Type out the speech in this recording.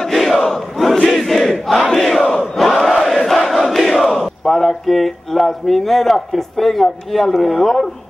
Contigo, Kuczynski, amigo, Huaroy está contigo. Para que las mineras que estén aquí alrededor.